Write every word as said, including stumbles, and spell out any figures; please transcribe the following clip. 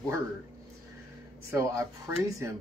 Word. So I praise him.